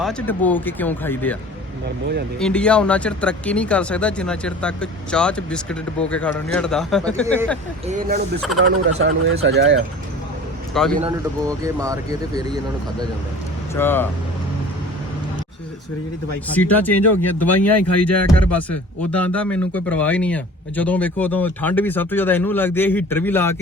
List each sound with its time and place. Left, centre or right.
0.0 s speech: centre
2.4 s speech: centre
7.9 s speech: right
9.0 s speech: right
10.8 s speech: centre
11.4 s speech: centre
13.7 s speech: centre
16.5 s speech: centre